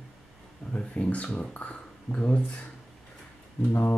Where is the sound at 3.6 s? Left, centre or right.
Left.